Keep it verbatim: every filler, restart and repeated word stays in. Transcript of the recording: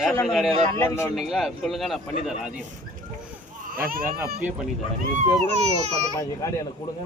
Ration card ஏதாவது போடணுன்னீங்களா சொல்லுங்க, நான் பண்ணி தரேன். அதையும் ரேஷன் கார்டு நான் அப்பயே பண்ணி தரேன். நீங்கள் இப்போயே கூட நீங்கள் ஒரு பத்து பதினஞ்சு கார்டு எனக்கு கொடுங்க.